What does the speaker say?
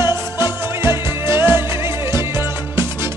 اسبانيا.